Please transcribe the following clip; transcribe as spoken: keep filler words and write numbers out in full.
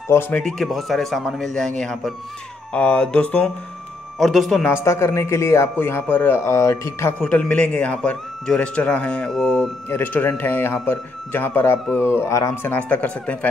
Cosmetic के बहुत सारे सामान मिल जाएंगे यहाँ पर। आ, दोस्तों और दोस्तों नाश्ता करने के लिए आपको यहाँ पर ठीक ठाक होटल मिलेंगे। यहाँ पर जो रेस्टोरेंट हैं वो रेस्टोरेंट हैं यहाँ पर, जहाँ पर आप आराम से नाश्ता कर सकते हैं।